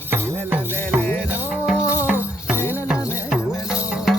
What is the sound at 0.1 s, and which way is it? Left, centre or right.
Music, right.